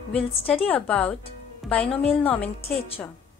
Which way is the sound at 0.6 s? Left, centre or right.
Centre.